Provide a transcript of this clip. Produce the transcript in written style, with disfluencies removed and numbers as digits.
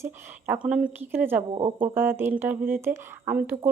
এখন আমি কী করে যাব ও কলকাতাতে ইন্টারভিউ দিতে? আমি তো।